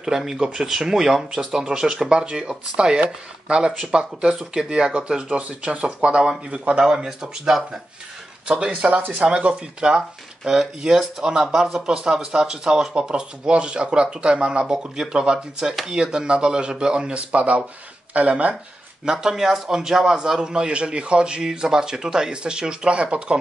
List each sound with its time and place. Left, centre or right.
0.0 s speech: centre; by 6.8 s right
6.8 s speech: centre
8.5 s speech: right
11.8 s speech: right
16.0 s speech: right
19.0 s speech: centre